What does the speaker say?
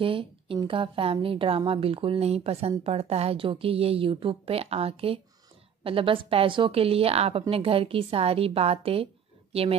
इनका family drama बिल्कुल नहीं पसंद पड़ता है, जो कि ये यूट्यूब पे आके मतलब बस पैसों के लिए आप अपने घर की सारी बातें, ये।